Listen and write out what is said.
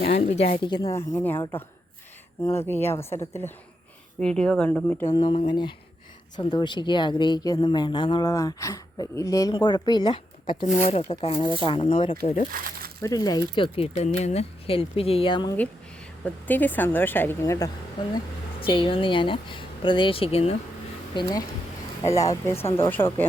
ഞാൻ വിചാരിക്കുന്നത് അങ്ങനെയാണ് കേട്ടോ. നിങ്ങളൊക്കെ ഈ അവസരത്തിൽ വീഡിയോ കണ്ടും മറ്റൊന്നും അങ്ങനെ സന്തോഷിക്കുക ആഗ്രഹിക്കുകയൊന്നും വേണ്ട എന്നുള്ളതാണ്. ഇല്ലേലും കുഴപ്പമില്ല. പറ്റുന്നവരൊക്കെ കാണുക, കാണുന്നവരൊക്കെ ഒരു ലൈക്കൊക്കെ ഇട്ട് എന്നെ ഒന്ന് ഹെൽപ്പ് ചെയ്യാമെങ്കിൽ ഒത്തിരി സന്തോഷമായിരിക്കും കേട്ടോ. ഒന്ന് ചെയ്യുമെന്ന് ഞാൻ പ്രതീക്ഷിക്കുന്നു. പിന്നെ എല്ലാവരുടെയും സന്തോഷമൊക്കെ.